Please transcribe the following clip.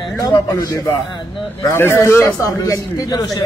Tu vois pas le débat. Est-ce que en réalité,